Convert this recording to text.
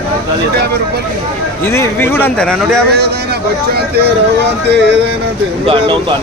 150 రూపాయలు. ఇవి కూడా అంతేనా 150? ఏదైనా బొచ్చ అంతే, రవ్వ అంతే, ఏదైనా అంతే.